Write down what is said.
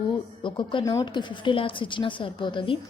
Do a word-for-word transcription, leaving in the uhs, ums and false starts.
ఒక్కొక్క నోట్కి ఫిఫ్టీ ల్యాక్స్ ఇచ్చినా సరిపోతుంది.